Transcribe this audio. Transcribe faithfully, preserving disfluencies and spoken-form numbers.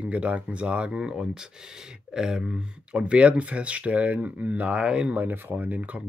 Gedanken sagen und, ähm, und werden feststellen, nein, meine Freundin kommt